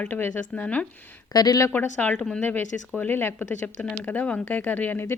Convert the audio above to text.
వేసేస్తున్నాను. కర్రీలో కూడా సాల్ట్ ముందే వేసేసుకోవాలి, లేకపోతే చెప్తున్నాను కదా వంకాయ కర్రీ అనేది.